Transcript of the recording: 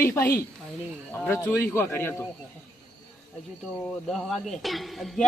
ભાઈ હમણાં ચોરી કો ઘડિયાળ તો. હજુ તો 10 વાગે, 11.